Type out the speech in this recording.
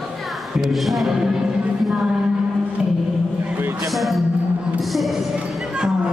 Pierwszy. 10, 9, 8, 7, 6, 5.